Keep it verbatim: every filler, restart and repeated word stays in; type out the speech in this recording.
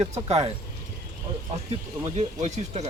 याचं काय आहे? अस्तित्व म्हणजे वैशिष्ट्य काय?